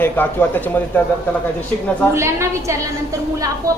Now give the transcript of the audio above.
आहे का किंवा त्याच्यामध्ये त्याला काहीतरी शिकण्याचा? मुलांना विचारल्यानंतर मुलं आपोआप.